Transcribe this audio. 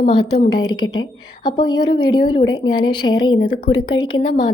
മഹത്വം ഉണ്ടായിരിക്കട്ടെ. അപ്പോൾ ഈ ഒരു വീഡിയോയിലൂടെ ഞാൻ ഷെയർ ചെയ്യുന്നത് കുരുക്കഴിക്കുന്ന.